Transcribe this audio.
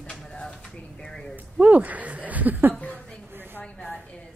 Without creating barriers. Woo. Just a couple of things we were talking about is.